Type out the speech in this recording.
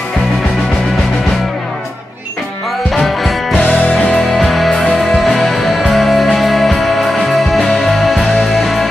A lovely day.